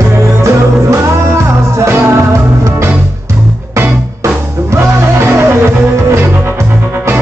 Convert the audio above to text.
End of my time. The money.